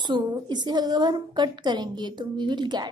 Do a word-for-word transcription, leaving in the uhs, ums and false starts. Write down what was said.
सो, इसे अगर हम कट करेंगे तो we will get.